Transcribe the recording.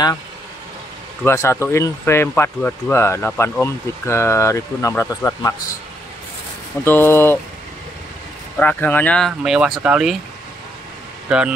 21 in V422 8 ohm 3600 watt max. Untuk ragangannya mewah sekali dan